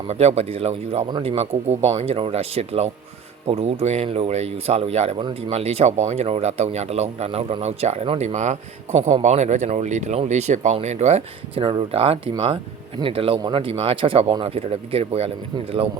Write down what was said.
မပြောက်ပတ်တီတစ်လုံးယူတော့ပေါ့နော်ဒီမှာ9 9ပေါင်းရင်ကျွန်တော်တို့ဒါ8တလုံးဗုဒ္ဓဟူးတွင်းလို့လည်းယူဆလို့ရတယ်ပေါ့နော်ဒီမှာ46ပေါင်းရင်ကျွန်တော်တို့ဒါ3ညတစ်လုံးဒါနောက်တော့နောက်ကျတယ်နော်ဒီမှာခွန်ခွန်ပေါင်းတဲ့အတွက်ကျွန်တော်တို့4တလုံး48ပေါင်းတဲ့အတွက်ကျွန်တော်တို့ဒါဒီမှာအနှစ်တစ်လုံးပေါ့နော်ဒီမှာ66ပေါင်းတာဖြစ်တဲ့အတွက်ပြီးခဲ့တဲ့ပွဲရလည်းနှစ်တစ်လုံးပေါ့။